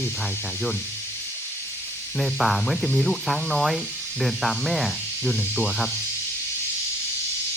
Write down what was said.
ที่พายชายน ในป่าเหมือนจะมีลูกช้างน้อย เดินตามแม่อยู่หนึ่งตัวครับ